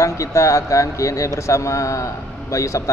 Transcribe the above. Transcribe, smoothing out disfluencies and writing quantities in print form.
Kita akan Q&A bersama Bayu Sapta.